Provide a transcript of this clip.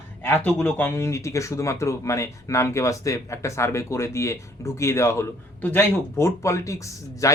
এতগুলো কমিউনিটিকে শুধুমাত্র মানে নামকে বাস্তে একটা সার্ভে করে দিয়ে ঢুকিয়ে দেওয়া হলো। তো যাই হোক, ভোট পলিটিক্স যাই।